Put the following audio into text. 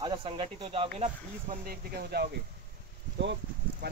आज आप संगठित हो जाओगे ना, 20 बंदे एक जगह हो जाओगे तो।